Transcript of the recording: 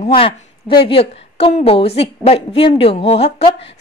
Hòa về việc công bố dịch bệnh viêm đường hô hấp cấp.